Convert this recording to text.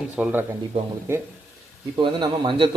சொல்கிறேன் கண்டிப்பாக உங்களுக்கு. இப்போ வந்து நம்ம மஞ்சள்.